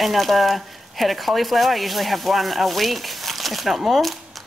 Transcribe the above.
Another head of cauliflower. I usually have one a week, if not more.